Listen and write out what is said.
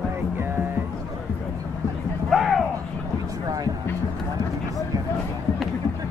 White guy. Try not to.